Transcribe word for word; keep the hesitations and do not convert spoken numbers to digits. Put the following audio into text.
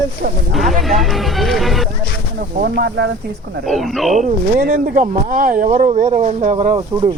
ఆగండి, ఆగండి. కంగారు పడుతున్నారు. ఫోన్ మాట్లాడడం తీసుకున్నారు. ఎవరు? నేనెందుకమ్మా? ఎవరు వేరే వాళ్ళు ఎవరో చూడు.